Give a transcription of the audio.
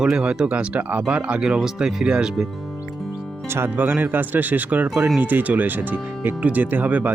হলে হয়তো গাছটা আবার আগের অবস্থায় ফিরে আসবে। ছাদ বাগানের কাজটা শেষ করার পরে নিচেই চলে এসেছি, একটু যেতে হবে।